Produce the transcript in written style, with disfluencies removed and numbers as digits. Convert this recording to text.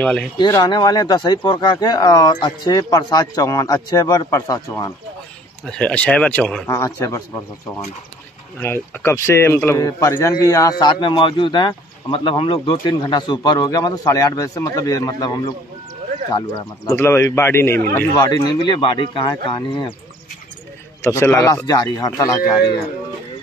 वाले हैं? ये रहने वाले हैं दसई पोरका के और अच्छे प्रसाद चौहान, अच्छे बर प्रसाद चौहान। अच्छा, अक्षयवर चौहान। हाँ, अच्छे बर प्रसाद चौहान। कब से मतलब? परिजन भी यहाँ साथ में मौजूद हैं। मतलब हम लोग 2-3 घंटा से ऊपर हो गया, मतलब 8:30 बजे से मतलब ये मतलब हम लोग चालू है। मतलब अभी बॉडी नहीं मिली। अभी बॉडी नहीं मिली, बॉडी कहाँ है कहाँ नहीं है, तब से तलाश जारी है। हाँ, तलाश जारी है।